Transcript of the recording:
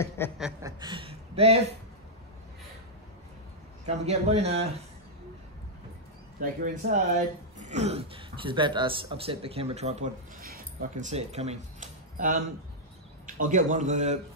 Beth, come and get Luna. Take her inside. She's about to upset the camera tripod. I can see it coming. I'll get one of the